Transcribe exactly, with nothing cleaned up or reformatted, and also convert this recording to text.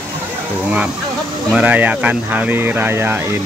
Tuh, merayakan Hari Raya.